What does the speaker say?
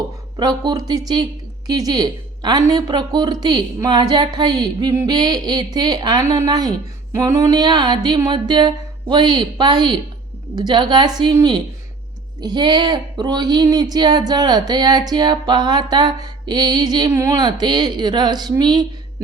प्रकृतीची कीजे आणि प्रकृती माझ्या ठायी बिंबे येथे आन नाही. म्हणूनिया आदिमध्य वही पाही जगासी मी. हे रोहिणीचिया जळ तयाचिया पाहता येईजे मूळ ते रश्मी.